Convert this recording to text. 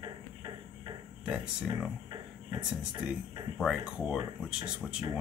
That signal intensity, bright core, which is what you want.